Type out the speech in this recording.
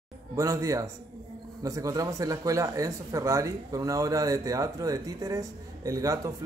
Buenos días. Nos encontramos en la escuela Enzo Ferrari con una obra de teatro de títeres, El Gato.